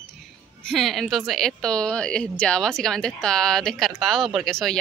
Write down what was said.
Entonces esto ya básicamente está descartado porque eso ya